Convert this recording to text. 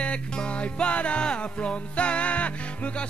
My father from sun. 昔。